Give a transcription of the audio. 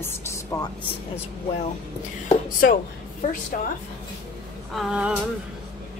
Spots as well. So first off,